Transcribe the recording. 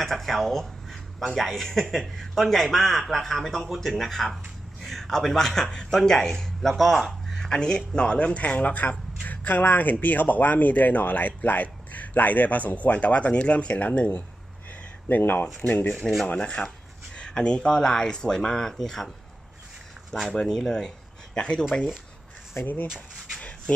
จากแถว บางใหญ่ ต้นใหญ่มากราคาไม่ต้องพูดถึงนะครับ เอาเป็นว่าต้นใหญ่แล้วก็อันนี้หน่อเริ่มแทงแล้วครับ ข้างล่างเห็นพี่เขาบอกว่ามีเดือยหน่อหลายหลายหลายเดือยพอสมควร แต่ว่าตอนนี้เริ่มเห็นแล้วหนึ่งหน่อหนึ่งหน่อนะครับ อันนี้ก็ลายสวยมากนี่ครับ ลายเบอร์นี้เลย อยากให้ดูใบนี้ ใบนี้นี่